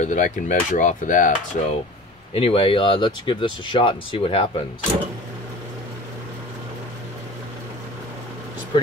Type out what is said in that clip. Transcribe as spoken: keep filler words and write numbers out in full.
That I can measure off of that. So anyway, uh, let's give this a shot and see what happens. It's pretty.